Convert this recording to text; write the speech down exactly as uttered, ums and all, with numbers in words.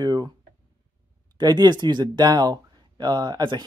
The idea is to use a dowel uh, as a